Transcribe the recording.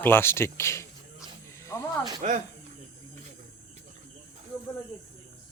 Plastic.